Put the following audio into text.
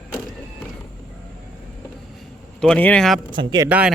ตัวนี้นะครับสังเกตได้